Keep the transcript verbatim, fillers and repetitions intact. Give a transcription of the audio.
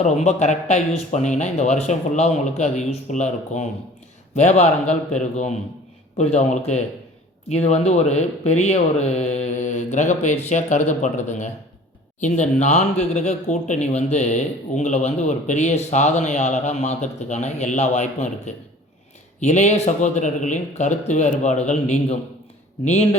ரொம்ப கரெக்டாக யூஸ் பண்ணிங்கன்னா இந்த வருஷம் ஃபுல்லாக உங்களுக்கு அது யூஸ்ஃபுல்லாக இருக்கும். வியாபாரங்கள் பெருகும். புரியுதா உங்களுக்கு? இது வந்து ஒரு பெரிய ஒரு கிரக பயிற்சியாக கருதப்படுறதுங்க. இந்த நான்கு கிரக கூட்டணி வந்து உங்களை வந்து ஒரு பெரிய சாதனையாளராக மாற்றுறதுக்கான எல்லா வாய்ப்பும் இருக்குது. இளைய சகோதரர்களின் கருத்து வேறுபாடுகள் நீங்கும். நீண்ட.